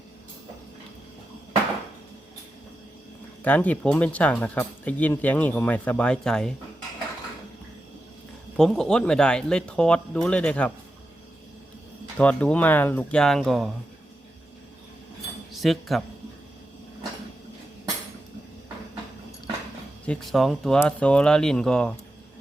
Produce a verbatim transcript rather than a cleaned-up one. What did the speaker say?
การที่ผมเป็นช่างนะครับได้ยินเสียงนี้ก็ไม่สบายใจ ผมก็อดไม่ได้เลยถอดดูเลยเลยครับ ถอดดูมาลูกยางก็ ซึกครับ ซึกสองตัวโซลารินก็